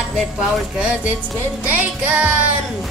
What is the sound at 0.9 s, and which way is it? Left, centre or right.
Music, centre.